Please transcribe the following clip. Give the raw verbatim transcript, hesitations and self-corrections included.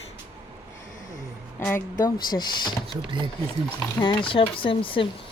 একদম শেষ। হ্যাঁ, সব সেম সেম।